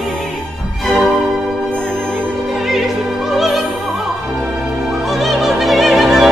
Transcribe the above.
(no speech)